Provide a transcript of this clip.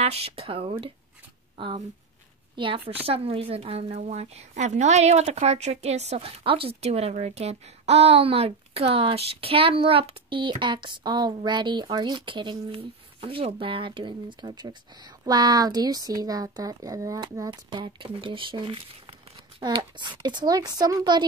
Code. Yeah, for some reason, I don't know why. I have no idea what the card trick is, so I'll just do whatever again. Oh my gosh, Camerupt EX already. Are you kidding me? I'm so bad doing these card tricks. Wow, do you see that? That's bad condition. It's like somebody